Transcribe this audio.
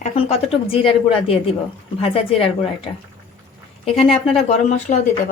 এখন কতটুকু জিরার গুঁড়া দিয়ে দিব, ভাজা জিরার গুঁড়া এটা। এখানে আপনারা গরম মশলাও দিতে